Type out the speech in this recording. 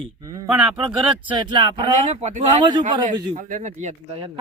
પણ આપણો ગરજ છે એટલે આપણે સમજવું પડે બીજું.